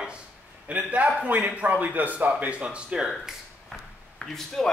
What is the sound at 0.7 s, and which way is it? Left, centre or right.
Speech, right.